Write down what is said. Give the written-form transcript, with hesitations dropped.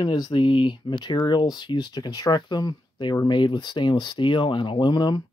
Is the materials used to construct them. They were made with stainless steel and aluminum.